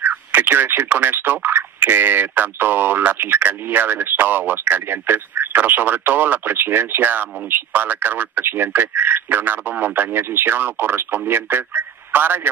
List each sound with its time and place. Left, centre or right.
0.0 s speech: right